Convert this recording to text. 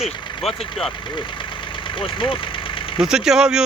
25, дивись. Ось нос. Ну це тягав його.